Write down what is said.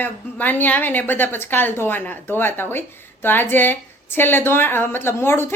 માન્ય આવે ને એ બધા પછી કાલ ધોવાતા હોય. તો આજે છેલ્લે ધોવા, મતલબ મોડું.